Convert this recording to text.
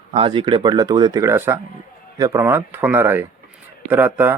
आज इकडे पडला तर उद्या तिकडे, असा या प्रमाणात होणार आहे. तर आता.